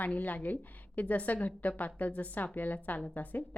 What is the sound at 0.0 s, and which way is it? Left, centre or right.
A woman's voice, left.